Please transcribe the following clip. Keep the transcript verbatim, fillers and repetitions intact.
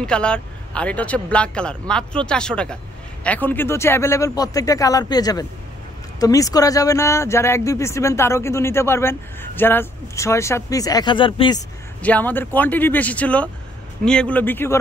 Colour, আর এটা হচ্ছে black colour, মাত্র চারশো টাকা। এখন কিন্তু হচ্ছে অ্যাভেলেবেল প্রত্যেকটা কালার পেয়ে যাবেন, তো মিস করা যাবে না। যারা এক দুই পিস নেবেন তারাও কিন্তু নিতে পারবেন, যারা ছয় সাত পিস এক হাজার পিস, যে আমাদের কোয়ান্টিটি বেশি ছিল নিয়ে এগুলো বিক্রি করা।